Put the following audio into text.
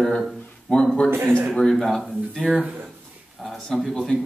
There are more important things to worry about than the deer. Some people think